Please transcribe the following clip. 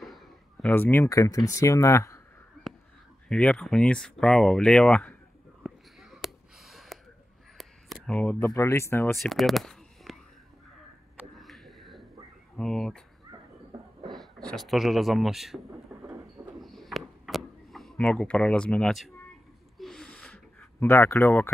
Разминка интенсивная. Вверх, вниз, вправо, влево. Вот, добрались на велосипедах. Вот. Сейчас тоже разомнусь. Ногу пора разминать. Да, клево.